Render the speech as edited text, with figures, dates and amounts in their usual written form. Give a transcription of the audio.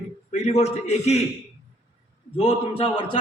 पहिली गोष्ट एकी, जो तुमचा वरचा.